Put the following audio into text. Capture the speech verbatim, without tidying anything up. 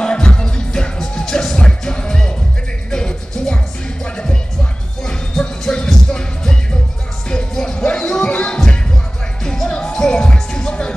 I believe rappers just like John Law, and they know it. So I can see why you punk tried to front, perpetrate the stunt when you know that I smoke blunt. What are you again? J Y like Gucci, core like Sushi.